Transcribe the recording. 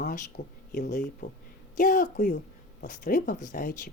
Ромашку і липу. Дякую, пострибав зайчик.